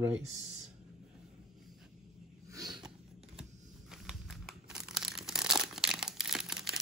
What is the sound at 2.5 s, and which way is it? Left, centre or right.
Snort, centre.